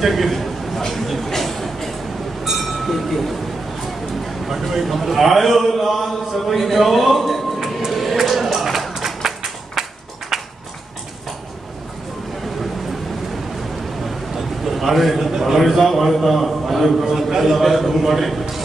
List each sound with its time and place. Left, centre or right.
0.0 s a man's voice: centre
1.3 s a sound: centre
2.8 s a man's voice: centre
4.5 s a man's voice: centre
7.9 s music: centre
8.9 s a sound: centre
14.3 s a sound: centre
15.3 s a man's voice: centre
15.6 s a man's voice: centre
17.0 s a man's voice: centre